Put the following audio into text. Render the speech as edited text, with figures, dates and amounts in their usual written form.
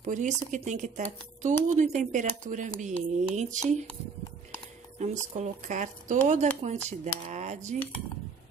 Por isso que tem que estar tudo em temperatura ambiente. Vamos colocar toda a quantidade.